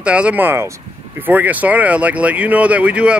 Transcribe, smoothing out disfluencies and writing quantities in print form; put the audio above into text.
Thousand miles. Before we get started, I'd like to let you know that we do have